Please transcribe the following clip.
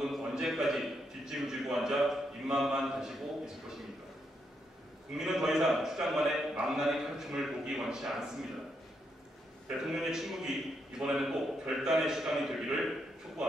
언제까지 뒷짐지고 앉아 입맛만 다시고 있을 것입니까? 국민은 더 이상 추 장관의 망나니 칼춤을 보기 원치 않습니다. 대통령의 침묵이 이번에는 꼭 결단의 시간이 되기를 촉구합니다.